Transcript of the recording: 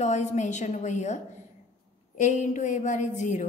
Law is mentioned over here. A into A bar is 0.